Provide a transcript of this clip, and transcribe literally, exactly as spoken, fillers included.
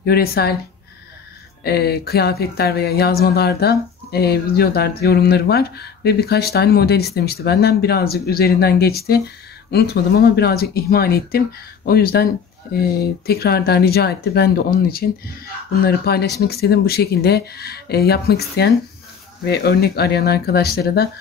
Yöresel e, kıyafetler veya yazmalarda, e, videolarda yorumları var ve birkaç tane model istemişti benden. Birazcık üzerinden geçti. Unutmadım ama birazcık ihmal ettim. O yüzden e, tekrardan rica etti. Ben de onun için bunları paylaşmak istedim. Bu şekilde e, yapmak isteyen ve örnek arayan arkadaşlara da.